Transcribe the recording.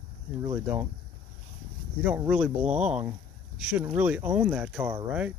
You don't really belong. You shouldn't really own that car, right?